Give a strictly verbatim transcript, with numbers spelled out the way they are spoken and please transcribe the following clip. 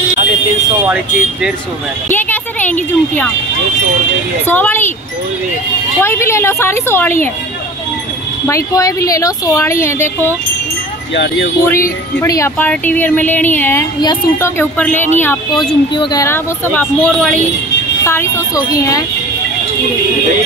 साढ़े तीन सौ वाली चीज डेढ़ सौ में। ये कैसे रहेंगी झुमकियाँ? ये सौ रुपए की है। सौ वाली? कोई भी कोई भी ले लो, सारी सौ वाली है भाई, कोई भी ले लो, सौ वाली है। देखो पूरी बढ़िया पार्टी वेयर में लेनी है या सूटों के ऊपर लेनी है आपको झुमकी वगैरह, वो सब आप मोर वाली सारी सौ सौ की है।